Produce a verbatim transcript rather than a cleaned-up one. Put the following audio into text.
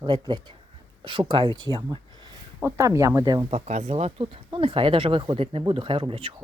Ледь-ледь шукають ями. От там ями, де я вам показувала, а тут, ну нехай, я навіть виходити не буду, хай роблять, що хочуть.